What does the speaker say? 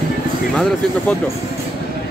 Mi madre haciendo fotos.